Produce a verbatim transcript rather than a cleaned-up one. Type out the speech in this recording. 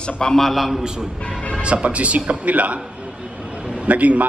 Sa pamahalaang lungsod. Sa pagsisikap nila, naging